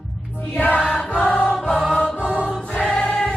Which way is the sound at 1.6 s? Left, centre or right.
Centre.